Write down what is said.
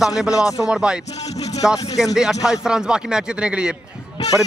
सामने बल्लेबाज उमर भाई, 10 गेंदे 28 रन बाकी मैच जीतने के लिए। पर।